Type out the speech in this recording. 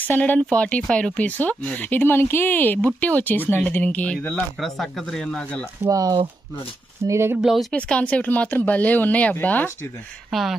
645 rupees. ఇది మనకి బుట్టి వచ్చేసిందండి దీనికి. ಇದೆಲ್ಲ ಡ್ರೆಸ್ ಹಾಕಿದ್ರೆ ಏನಾಗಲ್ಲ. వావ్. ನೋಡಿ. నీ దగ్గర blouse piece concept మాత్రం భలే ఉన్నాయి అబ్బా. ಇದೆ.